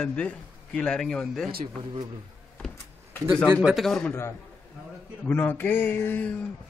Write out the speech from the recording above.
வந்து கீழே இறங்கி வந்து இந்த கவர் பண்றா. குணா கேவ்.